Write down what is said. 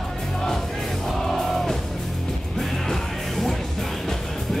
And I wish I never.